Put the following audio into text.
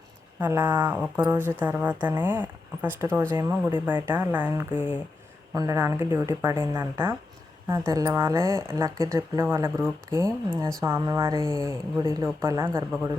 అలా ఒకరోజు తర్వాతనే ఫస్ట్ రోజేమో గుడి బయట లైన్కి ఉండడానికి డ్యూటీ పడిందంట. తెల్లవారే లక్కీ ట్రిప్లో వాళ్ళ గ్రూప్కి స్వామివారి గుడి లోపల గర్భగుడి.